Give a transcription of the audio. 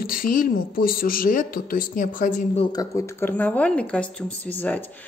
Мультфильму, по сюжету, то есть необходим был какой-то карнавальный костюм связать.